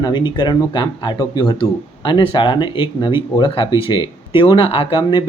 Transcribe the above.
નવીનીકરણનું કામ આટોપ્યું હતું અને શાળાને એક નવી ઓળખ આપી છે. તેઓના આ કામને.